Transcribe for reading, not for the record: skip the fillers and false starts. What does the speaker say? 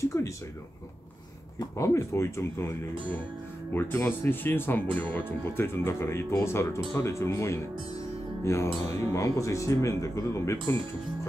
시까지 있어야 되나. 밤에 돈이 좀 드는 이거 멀쩡한 신사 한 분이 와가 좀 보태준다 그래. 이 도사를 좀 살려줄 모양이네. 이야, 이 마음고생 심했는데 그래도 몇 번 좀.